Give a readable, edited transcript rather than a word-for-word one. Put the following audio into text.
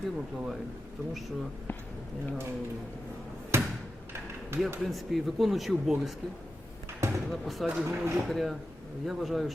Впливають, тому що є, в принципі, виконуючі обов'язки на посаді головного лікаря. Я вважаю,